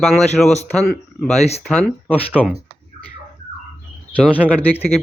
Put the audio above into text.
বাংলাদেশের অবস্থান বা স্থান অষ্টম। জনসংখ্যার দিক থেকে।